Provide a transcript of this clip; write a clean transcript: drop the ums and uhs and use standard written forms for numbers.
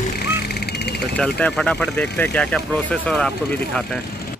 तो चलते हैं फटाफट, देखते हैं क्या क्या प्रोसेस और आपको भी दिखाते हैं।